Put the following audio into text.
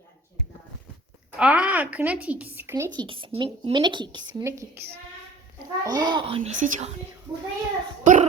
Aa, Kinetix, Kinetix, Minekix, Minekix. Aa, annesi çağırıyor. Buradayız. Brr.